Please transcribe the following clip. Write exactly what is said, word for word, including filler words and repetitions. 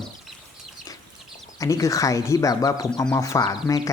อันนี้คือไข่ที่แบบว่าผมเอามาฝากแม่ไก่